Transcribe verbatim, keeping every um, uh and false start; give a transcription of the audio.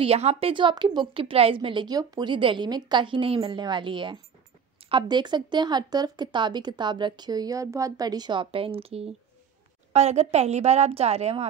यहाँ पे जो आपकी बुक की प्राइस मिलेगी वो पूरी दिल्ली में कहीं नहीं मिलने वाली है। आप देख सकते हैं हर तरफ किताब ही किताब रखी हुई है और बहुत बड़ी शॉप है इनकी। और अगर पहली बार आप जा रहे हैं वहाँ।